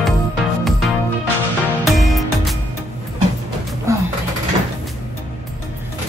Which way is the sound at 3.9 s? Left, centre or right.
Centre.